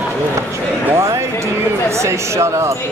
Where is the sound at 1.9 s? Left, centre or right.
Right.